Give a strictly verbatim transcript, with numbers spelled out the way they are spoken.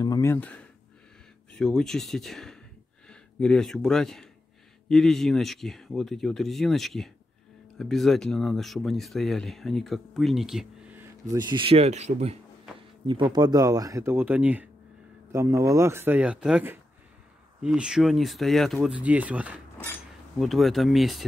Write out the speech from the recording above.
Момент все вычистить, грязь убрать. И резиночки. Вот эти вот резиночки обязательно надо, чтобы они стояли. Они как пыльники защищают, чтобы не попадало. Это вот они там на валах стоят, так. И еще они стоят вот здесь вот. Вот в этом месте.